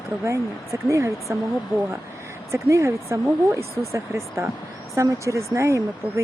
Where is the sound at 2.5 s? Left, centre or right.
Right.